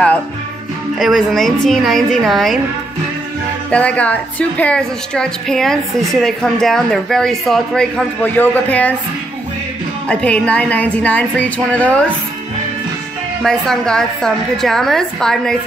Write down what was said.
It was $19.99. Then I got two pairs of stretch pants. You see they come down. They're very soft, very comfortable yoga pants. I paid $9.99 for each one of those. My son got some pajamas, 5 Nights.